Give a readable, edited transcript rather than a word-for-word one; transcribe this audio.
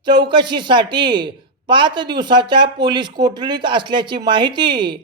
चौकशीसाठी 5 दिवसाच्या पोलीस कोठडीत असल्याची माहिती.